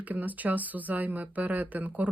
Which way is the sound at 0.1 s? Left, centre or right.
Right.